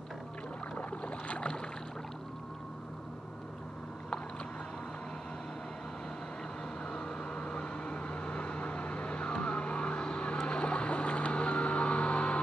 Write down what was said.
(no speech)